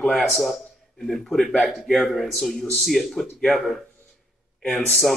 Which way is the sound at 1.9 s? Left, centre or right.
Centre.